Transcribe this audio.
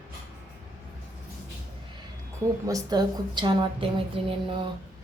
खूप मस्त, खूप छान वाटते मैत्रिणींनो.